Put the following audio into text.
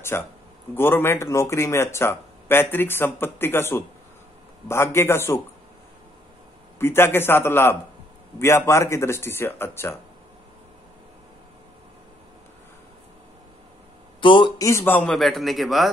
अच्छा, गवर्नमेंट नौकरी में अच्छा, पैतृक संपत्ति का सुख, भाग्य का सुख, पिता के साथ लाभ, व्यापार की दृष्टि से अच्छा। तो इस भाव में बैठने के बाद।